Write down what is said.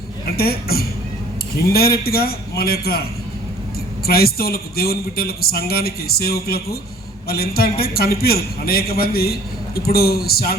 అంటే ఇండైరెక్ట్గా మన యొక్క క్రైస్తవులకు, దేవుని బిడ్డలకు, సంఘానికి, సేవకులకు వాళ్ళు ఎంత అంటే కనిపించదు. అనేక మంది ఇప్పుడు.